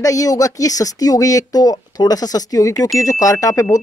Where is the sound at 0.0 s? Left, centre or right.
Left.